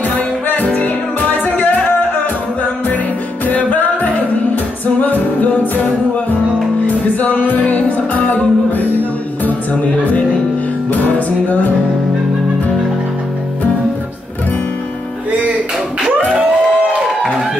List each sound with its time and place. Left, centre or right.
0.5 s music: left
3.4 s music: left
7.2 s music: left
10.9 s music: left